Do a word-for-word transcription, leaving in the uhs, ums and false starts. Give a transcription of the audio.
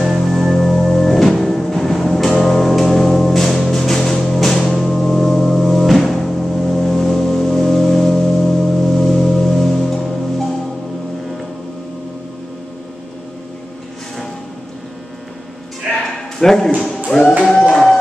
Thank you. We have the Dixie Line.